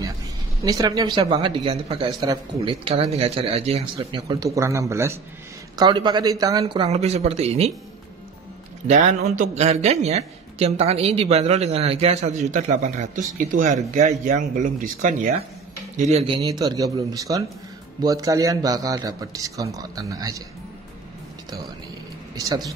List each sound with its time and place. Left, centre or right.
0.6 s a man's voice: centre
8.8 s a man's voice: right
16.4 s a man's voice: centre
22.3 s a man's voice: centre